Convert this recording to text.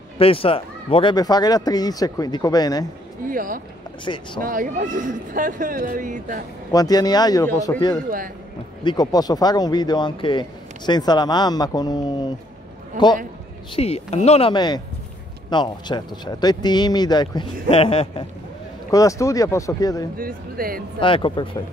Pensa, vorrebbe fare l'attrice, quindi dico bene? Io? Sì, so. No, io faccio tutt'altro nella vita. Quanti anni hai, glielo posso chiedere? 22. Dico, posso fare un video anche senza la mamma, con un... A me? Sì, non a me. No, certo, certo, è timida e quindi... Cosa studia, posso chiedere? Giurisprudenza. Ah, ecco, perfetto.